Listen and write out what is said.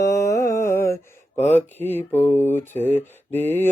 পাখি পৌঁছে দিও।